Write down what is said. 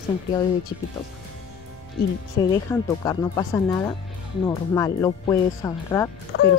Se han criado desde chiquitos y se dejan tocar, no pasa nada, normal, lo puedes agarrar, pero